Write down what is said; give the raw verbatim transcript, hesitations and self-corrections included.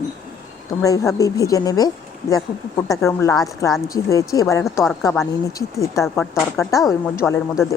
তোমরা এইভাবেই ভেজে নেবে। দেখো উপরটা কিরকম লাল ক্রাঞ্চি হয়েছে। এবার একটা তরকা বানিয়ে নিচ্ছি, তারপর তরকাটা ওই জলের মধ্যে দেবো।